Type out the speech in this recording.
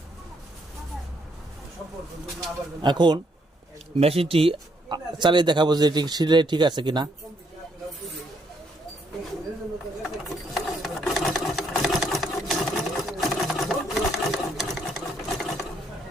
এখন মেশিনটি চালিয়ে দেখাবো যে এটি সেলাই ঠিক আছে কিনা।